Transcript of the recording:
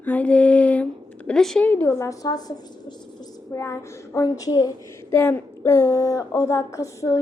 Haydi. Bir de şey diyorlar, saat 00:00 yani 12'de o dakika su.